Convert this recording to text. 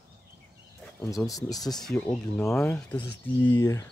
Ansonsten ist das hier original. Das ist die